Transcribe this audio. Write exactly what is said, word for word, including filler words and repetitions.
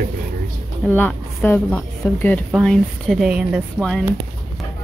Lots of, lots of good finds today in this one.